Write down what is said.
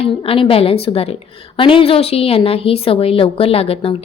आणि बॅलन्स सुधारेल. अनिल जोशी यांना ही सवय लवकर लागत नव्हती.